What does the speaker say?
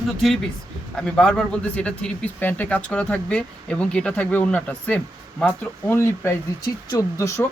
Three piece, আমি বারবার বলতেছি এটা থ্রি পিস, প্যান্টে কাজ করা থাকবে এবং কি এটা থাকবে ওড়নাটা সেম। মাত্র অনলি প্রাইস দিচ্ছি 1400।